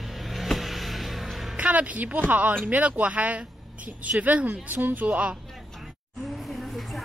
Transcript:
看了皮不好啊，里面的果还挺水分很充足啊。